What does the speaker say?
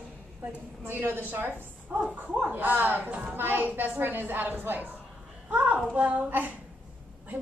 But Do you know the Sharfs? Oh, of course. 'Cause my best friend is Adam's wife. Oh, well.